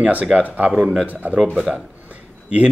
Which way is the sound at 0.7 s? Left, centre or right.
Centre.